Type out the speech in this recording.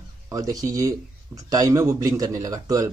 और देखिए ये जो टाइम है वो ब्लिंक करने लगा 12।